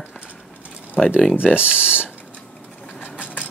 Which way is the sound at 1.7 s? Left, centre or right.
Right.